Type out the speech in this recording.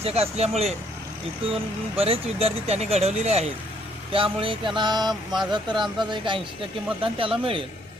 शिक्षक असल्यामुळे इथून बरेच विद्यार्थी त्यांनी घडवलेले आहेत, त्यामुळे त्यांना माझा तर अंदाज एक 80% मतदान त्याला मिळेल.